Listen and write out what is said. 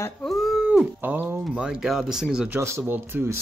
Ooh. Oh my God, this thing is adjustable too.